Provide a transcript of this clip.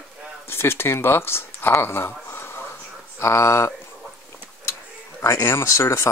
15 bucks? I don't know. I am a certified